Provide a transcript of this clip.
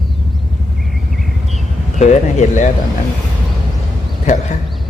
เผลอนะเห็นแล้วตอนนั้น แต่ว่า